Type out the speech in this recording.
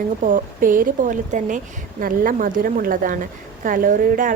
പേര് പോലെ തന്നെ നല്ല മധുരമുള്ളതാണ്. കലോറിയുടെ.